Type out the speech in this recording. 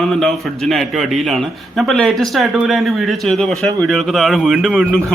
കാണുന്നുണ്ടാവും, ഫ്രിഡ്ജിന് ഏറ്റവും അടിയിലാണ്. ഞാൻ ഇപ്പോൾ ലേറ്റസ്റ്റ് ആയിട്ട് പോലും അതിന്റെ വീഡിയോ ചെയ്തു. പക്ഷേ വീഡിയോകൾക്ക് താഴെ വീണ്ടും വീണ്ടും.